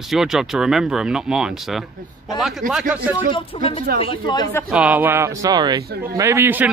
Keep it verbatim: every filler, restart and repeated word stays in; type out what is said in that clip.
It's your job to remember them, not mine, sir. Well, like, like I said, It's your job to remember to put your flies up. Oh, well, sorry. Maybe you shouldn't.